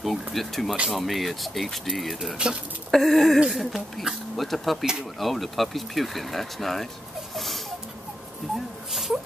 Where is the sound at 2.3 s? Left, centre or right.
Centre.